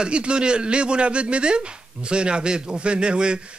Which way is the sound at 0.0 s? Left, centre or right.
Right.